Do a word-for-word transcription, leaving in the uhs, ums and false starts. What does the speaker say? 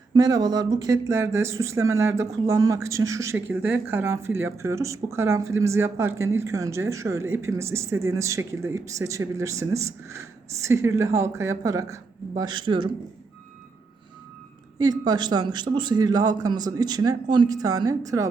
Merhabalar, buketlerde, süslemelerde kullanmak için şu şekilde karanfil yapıyoruz. Bu karanfilimizi yaparken ilk önce şöyle ipimiz, istediğiniz şekilde ip seçebilirsiniz. Sihirli halka yaparak başlıyorum. İlk başlangıçta bu sihirli halkamızın içine on iki tane trabzan.